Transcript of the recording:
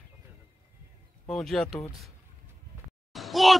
Bom dia a todos.